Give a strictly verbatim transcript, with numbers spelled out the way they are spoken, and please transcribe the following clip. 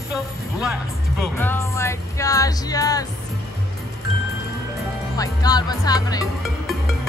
Blast bonus. Oh my gosh, yes. Oh my God, what's happening?